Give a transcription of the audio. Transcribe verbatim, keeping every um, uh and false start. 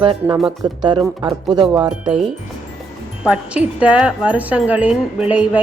நமக்கு தரும் அற்புத வார்த்தை, பட்சித்த வருஷங்களின் விளைவை.